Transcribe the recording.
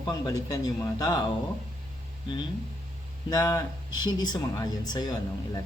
Pang balikan yung mga tao na hindi sumang-ayon sa iyo nung election.